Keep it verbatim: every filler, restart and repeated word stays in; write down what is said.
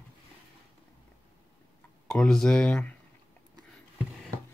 כל זה.